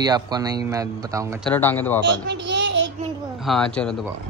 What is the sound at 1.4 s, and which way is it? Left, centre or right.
Speech, centre.